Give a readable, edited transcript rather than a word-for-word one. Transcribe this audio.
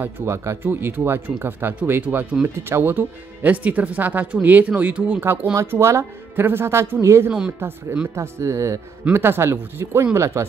ባካችሁ ዩቱባችሁን ከፍታችሁ በዩቱባችሁ የምትጫወቱ እስቲ ትርፍ ሰዓታችሁን የት ነው፣ ዩቱቡን ካቆማችሁ በኋላ ትርፍ ሰዓታችሁን የት ነው የምታሳልፉት? እስቲ ቆም ብላችሁ።